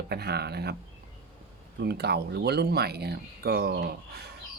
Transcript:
ปัญหานะครับ รุ่นเก่าหรือว่ารุ่นใหม่นะครับก็